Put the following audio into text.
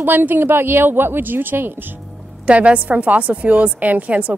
One thing about Yale, what would you change? Divest from fossil fuels and cancel